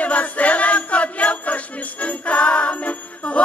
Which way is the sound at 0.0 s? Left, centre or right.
Left.